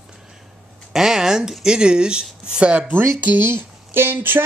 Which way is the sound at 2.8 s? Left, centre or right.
Right.